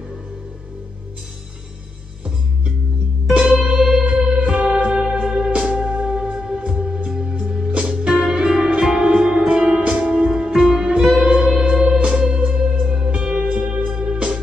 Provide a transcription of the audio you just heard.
(no speech)